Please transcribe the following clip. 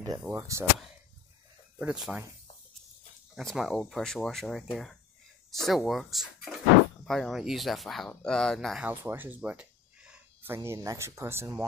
Didn't work, so, but it's fine. That's my old pressure washer right there. Still works. I probably only use that for house, not house washes, but if I need an extra person.